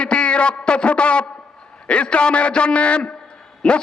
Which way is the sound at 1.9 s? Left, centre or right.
Left.